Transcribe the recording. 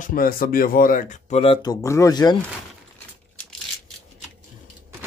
Weźmy sobie worek peletu grudzień.